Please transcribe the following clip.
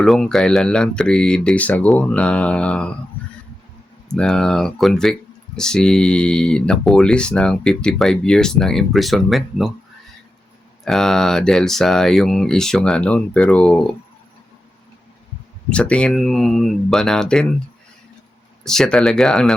Kailan lang, 3 days ago na convict si Napoles ng 55 years ng imprisonment, no? Dahil sa yung issue nga noon. Pero sa tingin ba natin siya talaga ang